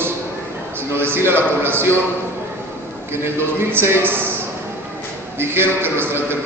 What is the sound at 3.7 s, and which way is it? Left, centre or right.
Speech, right.